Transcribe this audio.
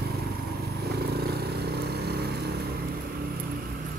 (no speech)